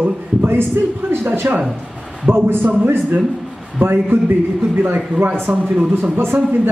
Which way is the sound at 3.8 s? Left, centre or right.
Right.